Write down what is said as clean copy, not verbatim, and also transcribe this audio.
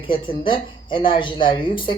Hareketinde enerjiler yüksek.